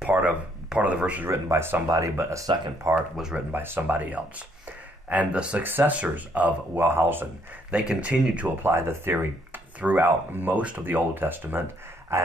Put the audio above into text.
Part of the verse was written by somebody, but a second part was written by somebody else. And the successors of Wellhausen, they continued to apply the theory throughout most of the Old Testament.